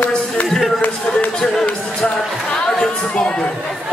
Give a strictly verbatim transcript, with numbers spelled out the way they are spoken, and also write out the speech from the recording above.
Here is for their terrorist attack against Zimbabwe.